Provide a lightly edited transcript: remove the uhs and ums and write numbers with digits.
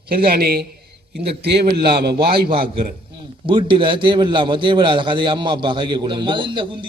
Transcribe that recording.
சரிதானே? இந்த தேவையில்லாம வாய் பார்க்குற வீட்டுல தேவையில்லாத கதை அம்மா அப்பா கைக்க கொண்டு மதில்ல குந்தி.